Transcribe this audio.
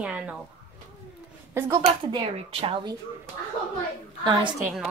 Piano. Let's go back to Derek, shall we? No, he's staying.